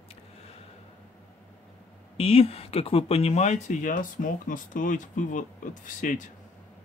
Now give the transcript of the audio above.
И, как вы понимаете, я смог настроить вывод в сеть.